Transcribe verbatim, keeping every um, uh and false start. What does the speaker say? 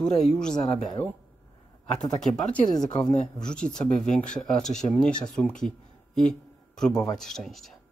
Które już zarabiają, a te takie bardziej ryzykowne wrzucić sobie większe, znaczy się mniejsze sumki i próbować szczęścia.